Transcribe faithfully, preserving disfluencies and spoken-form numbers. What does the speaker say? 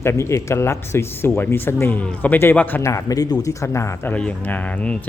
แต่มีเอกลักษณ์สวยๆ มีเสน่ห์ก็ไม่ได้ว่าขนาดไม่ได้ดูที่ขนาดอะไรอย่างนั้น